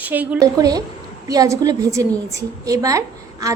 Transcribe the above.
সেইগুলো করে পেঁয়াজগুলো ভেজে নিয়েছি। এবার।